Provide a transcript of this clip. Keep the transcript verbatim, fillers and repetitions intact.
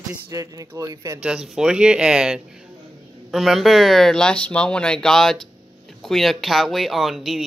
This is Nickelodeon Fantastic Four here, and remember last month when I got Queen of Katwe on D V D?